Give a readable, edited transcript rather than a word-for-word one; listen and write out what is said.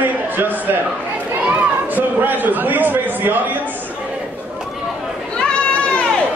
Just that. So graduates, please face the audience.